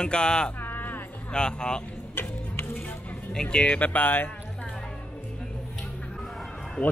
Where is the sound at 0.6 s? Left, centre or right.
Left.